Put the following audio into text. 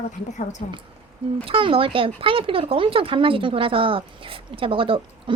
담백하고 처럼. 처음 먹을 때 파인애플도 그렇고 엄청 단맛이 좀 돌아서 제가 먹어도.